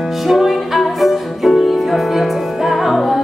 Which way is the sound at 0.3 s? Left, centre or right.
Centre.